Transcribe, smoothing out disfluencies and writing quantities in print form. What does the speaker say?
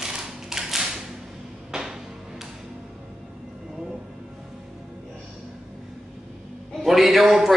No. Yes. What are you doing,